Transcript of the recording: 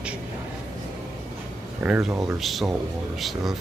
And there's all their saltwater stuff.